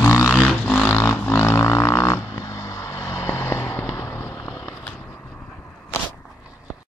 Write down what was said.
(no speech)